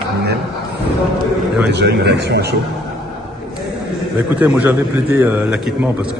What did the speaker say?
Criminel. Déjà une réaction à chaud. Bah, écoutez, moi j'avais plaidé l'acquittement parce